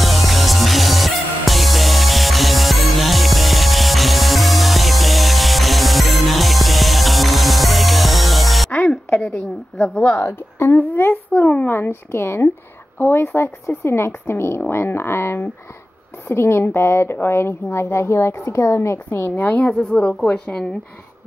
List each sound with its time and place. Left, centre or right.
0.0 s music: centre
9.1 s a sound: left
9.8 s a woman's voice: centre
10.1 s a woman's voice: left
10.7 s a child's voice: left
19.4 s speech: left